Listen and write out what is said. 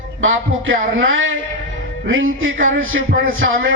બાપુ ક્યારનાય વિનંતી કરું છું, પણ સામે.